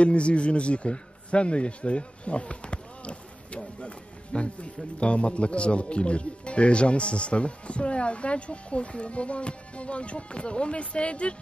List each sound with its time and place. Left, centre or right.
0.0 s a man's voice: left